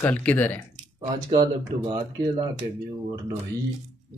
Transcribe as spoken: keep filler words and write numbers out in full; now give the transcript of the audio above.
कल किधर हैं? आजकल एबटाबाद के इलाके में और नोही।